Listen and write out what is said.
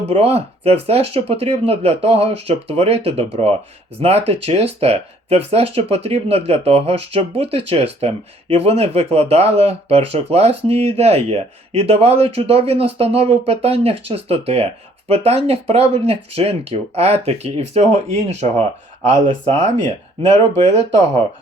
Добро — це все, що потрібно для того, щоб творити добро. Знати чисте — це все, що потрібно для того, щоб бути чистим. І вони викладали першокласні ідеї і давали чудові настанови в питаннях чистоти, в питаннях правильних вчинків, етики і всього іншого, але самі не робили того,